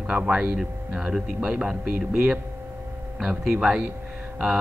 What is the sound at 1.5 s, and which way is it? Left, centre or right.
Speech, centre.